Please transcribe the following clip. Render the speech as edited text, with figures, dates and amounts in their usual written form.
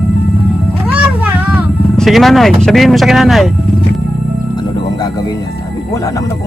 Sige Manoy, sabihin mo sa kinanay. Ano daw ang gagawin niya? Sabi ko, wala naman akong